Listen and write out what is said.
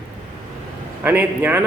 అనే జ్ఞానం.